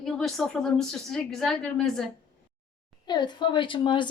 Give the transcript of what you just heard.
Yılbaşı sofralarımızı süsleyecek güzel bir meze. Evet, fava için malzeme.